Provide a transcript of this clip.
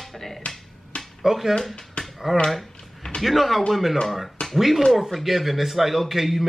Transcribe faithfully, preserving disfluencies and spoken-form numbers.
For that. Okay. All right. You know how women are. We more forgiving. It's like, okay, you